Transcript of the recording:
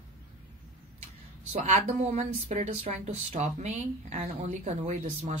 So at the moment, Spirit is trying to stop me and only convey this much.